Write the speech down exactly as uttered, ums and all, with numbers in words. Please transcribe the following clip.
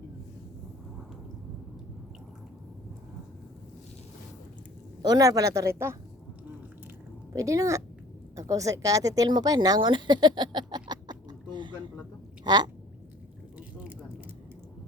Unar pala to rito. Pwede na nga. Ako sa kaatitil mo pa, nangon. Untugan pala to. Ha? Untugan.